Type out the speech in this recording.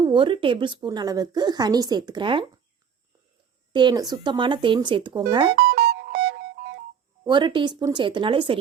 1 table spoon அளவுக்கு honey சேர்த்துக்கிறேன். தேன், சுத்தமான தேன் சேர்த்துக்கோங்க. 1 டீஸ்பூன் சேர்த்துனாலே.